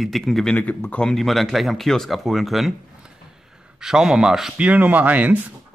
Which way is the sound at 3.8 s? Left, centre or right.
Centre.